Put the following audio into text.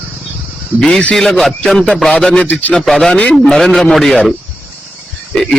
బీసీలకు అత్యంత ప్రాధాన్యత ఇచ్చిన ప్రధాని నరేంద్ర మోడీ గారు.